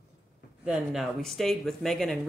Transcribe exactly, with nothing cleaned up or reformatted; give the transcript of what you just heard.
Then uh, we stayed with Megan and